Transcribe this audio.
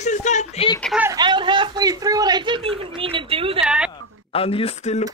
Is that it cut out halfway through and I didn't even mean to do that. And you still look.